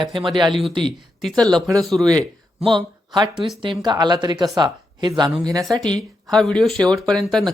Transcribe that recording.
कॅफेमध्ये आली होती, तिचं लफडं सुरू आहे. मग हा ट्विस्ट नेमका आला तरी कसा, हे जाणून घेण्यासाठी हा व्हिडिओ शेवटपर्यंत.